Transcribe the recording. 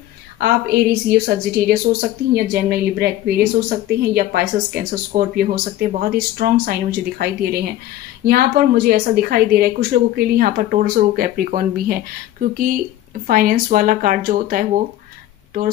आप एरीज, लियो, सजिटेरियस हो सकती हैं, या जेमिनी, लिब्रा, एक्वेरियस हो सकते हैं, या पाइसेस, कैंसर, स्कॉर्पियो हो सकते हैं। बहुत ही स्ट्रॉन्ग साइन मुझे दिखाई दे रहे हैं। यहाँ पर मुझे ऐसा दिखाई दे रहा है कुछ लोगों के लिए यहाँ पर टोरस और कैप्रिकॉन भी है, क्योंकि फाइनेंस वाला कार्ड जो होता है वो टोरस।